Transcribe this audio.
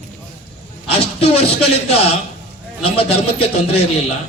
ಅಷ್ಟು ವರ್ಷಗಳಿಂದ ನಮ್ಮ ಧರ್ಮಕ್ಕೆ ತೊಂದರೆ ಇರಲಿಲ್ಲ.